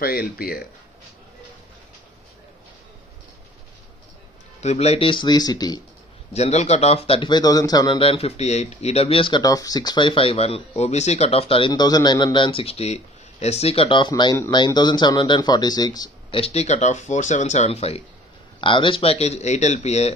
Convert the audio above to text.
LPA. Triple IT Sri City. General cutoff 35,758, EWS cutoff 6551, OBC cutoff 13,960, SC cutoff 9,746, ST cutoff 4775. Average package 8 LPA.